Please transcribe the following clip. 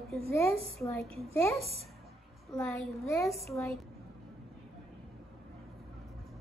This, like this, like this, like.